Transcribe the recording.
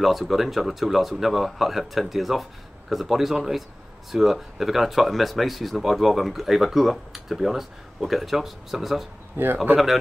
Lads who got injured or two lads who never had to have 10 days off because the bodies aren't right. So if they're going to try to mess my season up, I'd rather them either go, to be honest, or get the jobs. Simple as that. Yeah. I'm not having